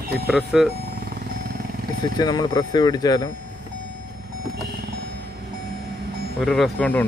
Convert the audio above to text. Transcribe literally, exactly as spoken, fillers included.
ഈ പ്രസ് ഈ സ്വിച്ച് നമ്മൾ പ്രസ് പിടിച്ചാലും ഒരു റെസ്പോണ്ടും.